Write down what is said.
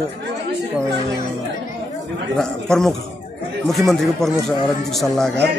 प्रमुख मुख्यमन्त्रीको प्रमुख राजनीतिक सल्लाहकार।